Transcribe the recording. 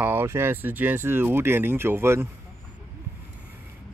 好，现在时间是5:09。